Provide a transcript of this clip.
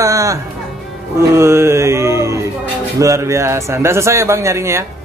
Wih, luar biasa. Nggak susah ya Bang nyarinya ya?